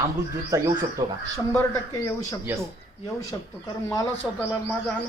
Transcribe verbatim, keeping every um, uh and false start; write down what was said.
अमृत ज्यूसचा येऊ शकतो का? शंभर टक्के येऊ शकतो, येऊ शकतो, कारण मला स्वतःला माझा अनुभव.